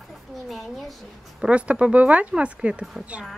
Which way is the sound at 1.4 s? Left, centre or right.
Centre.